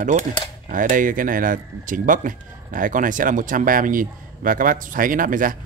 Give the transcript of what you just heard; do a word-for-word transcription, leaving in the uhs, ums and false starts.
Đốt này. Đấy, đây cái này là chỉnh bấc này. Đấy, con này sẽ là một trăm ba mươi nghìn. Và các bác xoáy cái nắp này ra.